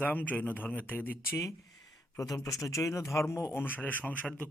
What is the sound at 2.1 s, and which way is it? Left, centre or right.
Speech, left.